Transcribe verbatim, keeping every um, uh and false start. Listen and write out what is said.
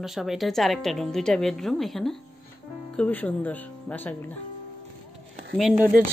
আমরা সবাই, এটা হচ্ছে আরেকটা রুম, দুইটা বেডরুম এখানে। খুবই সুন্দর বাসাগুলো, মেন রোডের।